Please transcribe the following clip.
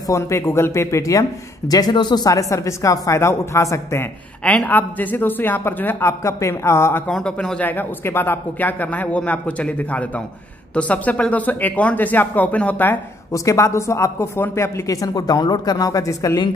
Phone पे, Google पे, Paytm जैसे दोस्तों सारे सर्विस का फायदा उठा सकते हैं। एंड आप जैसे दोस्तों यहाँ पर जो है आपका अकाउंट ओपन हो जाएगा, उसके बाद आपको क्या करना है वो मैं आपको चलिए दिखा देता हूँ। तो सबसे पहले दोस्तों अकाउंट जैसे आपका ओपन होता है उसके बाद दोस्तों आपको फोन पे एप्लीकेशन को डाउनलोड करना होगा, जिसका लिंक।